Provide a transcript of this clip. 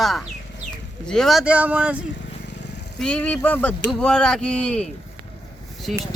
જેવા તેવા માણસ પીવી પણ બધું ભોળ રાખી. સિસ્ટમ.